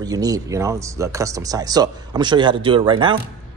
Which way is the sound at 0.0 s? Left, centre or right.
Centre.